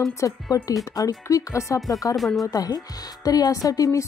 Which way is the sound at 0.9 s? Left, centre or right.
Left.